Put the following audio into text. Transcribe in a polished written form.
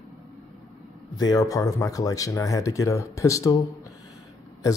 They are part of my collection. I had to get a pistol as